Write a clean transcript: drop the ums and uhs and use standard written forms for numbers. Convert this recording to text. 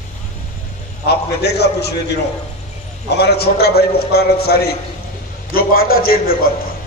आपने देखा पिछले दिनों हमारा छोटा भाई मुख्तार अंसारी जो बांदा जेल में बंद था।